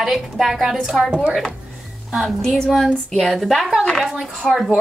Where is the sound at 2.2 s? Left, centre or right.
Centre.